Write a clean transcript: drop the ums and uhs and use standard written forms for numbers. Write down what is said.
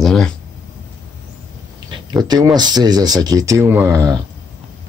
Né? Eu tenho umas três dessa aqui. Tem uma.